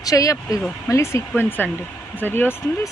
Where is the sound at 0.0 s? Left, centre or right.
Left.